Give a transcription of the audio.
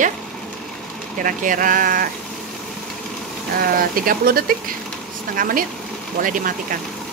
Ya, kira-kira 30 detik, setengah menit, boleh dimatikan.